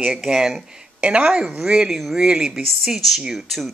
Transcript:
Again, and I really, really beseech you to